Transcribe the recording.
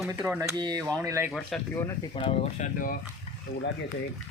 મિત્રો, હજી વાવણી લાયક વરસાદ થયો નથી, પણ હવે વરસાદ એવું લાગે છે.